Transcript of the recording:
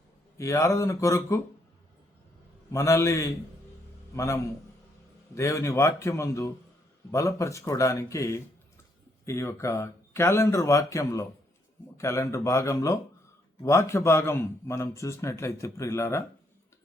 ఈ ఆరాధన కొరకు మనల్ని మనం దేవుని వాక్యమందు బలపరచుకోవడానికి ఈ యొక్క క్యాలెండర్ వాక్యంలో, క్యాలెండర్ భాగంలో వాక్య భాగం మనం చూసినట్లయితే ప్రియులారా,